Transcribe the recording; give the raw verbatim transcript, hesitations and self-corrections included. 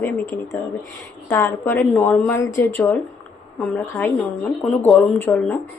মেখে নিতে হবে। তারপরে নর্মাল যে জল আমরা খাই, নর্মাল, কোনো গরম জল না।